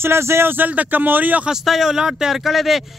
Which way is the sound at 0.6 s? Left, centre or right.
Right.